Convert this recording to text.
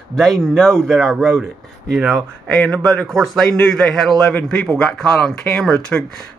They know that I wrote it, you know. But of course they knew they had 11 people got caught on camera, took